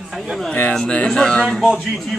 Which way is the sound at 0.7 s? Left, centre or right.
Centre.